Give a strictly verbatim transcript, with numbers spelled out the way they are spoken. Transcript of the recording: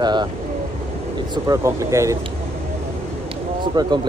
Uh, it's super complicated. Super complicated.